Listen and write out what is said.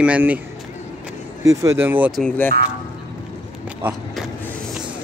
Menni. Külföldön voltunk, de... Ah.